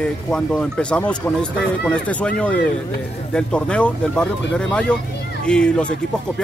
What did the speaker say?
Cuando empezamos con este sueño del torneo del barrio Primero de Mayo y los equipos copiaron.